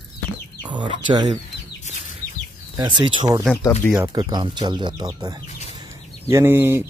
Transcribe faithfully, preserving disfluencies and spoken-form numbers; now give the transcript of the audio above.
और चाहे ऐसे ही छोड़ दें तब भी आपका काम चल जाता होता है। यानी।